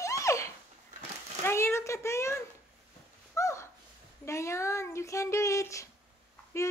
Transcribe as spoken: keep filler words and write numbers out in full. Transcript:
Dahi, look at Dayan. Oh, Dayan, you can do it. Will.